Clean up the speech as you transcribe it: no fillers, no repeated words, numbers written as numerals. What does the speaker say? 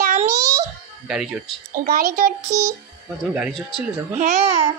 আমি গাড়ি চড়ছি। গাড়ি চড়ছি। তুমি গাড়ি চড়ছিলে তখন? হ্যাঁ।